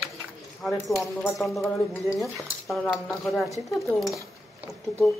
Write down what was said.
আর একটু অন্ধকার টন্ধকার হলে বুঝে নিও, কারণ রান্নাঘরে আছি তো, তো একটু তো।